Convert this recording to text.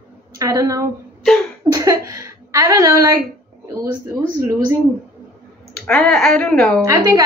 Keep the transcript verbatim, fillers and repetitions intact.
I don't know. I don't know, like, who's who's losing? I I don't know. I think.